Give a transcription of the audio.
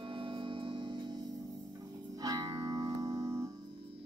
(no speech)